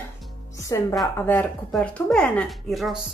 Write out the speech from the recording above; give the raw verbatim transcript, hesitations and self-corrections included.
Sembra aver coperto bene il rosso.